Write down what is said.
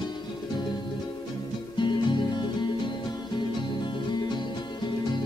(no speech)